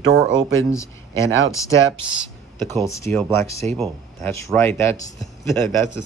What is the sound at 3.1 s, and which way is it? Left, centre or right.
Speech, centre.